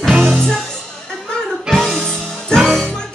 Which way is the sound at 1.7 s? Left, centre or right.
Centre.